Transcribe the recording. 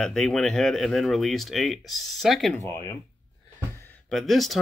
They went ahead and then released a second volume, but this